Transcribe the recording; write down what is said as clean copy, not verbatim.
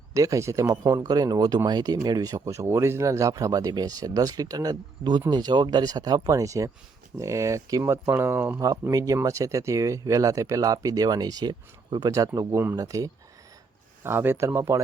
દેખાય છે તેમાં ફોન કરીને વધુ માહિતી મેળવી શકો છો. ઓરિજિનલ જાફરાબાદી ભેંસ છે. 10 લીટરના દૂધની જવાબદારી સાથે આપવાની છે ને કિંમત પણ માપ મીડિયમમાં છે, તેથી વહેલા તે પહેલાં આપી દેવાની છે. કોઈ પણ જાતનું ગુમ નથી. આ વેતરમાં પણ.